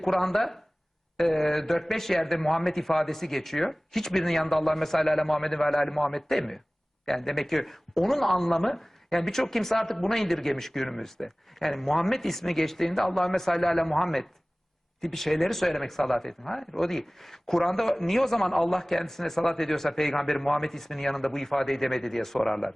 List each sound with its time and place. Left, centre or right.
0.0 s speech: centre